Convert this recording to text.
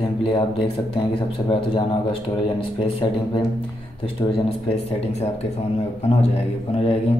Simply आप देख सकते हैं कि सबसे पहले तो जाना होगा storage and space setting पे। तो storage and space setting से आपके फ़ोन में ओपन हो जाएगी।